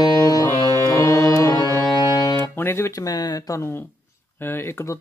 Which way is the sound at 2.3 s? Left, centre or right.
Left.